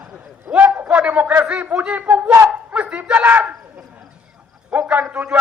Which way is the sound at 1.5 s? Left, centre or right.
Centre.